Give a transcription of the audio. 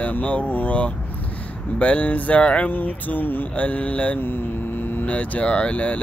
مرة بل زعمتم أن لن نجعل.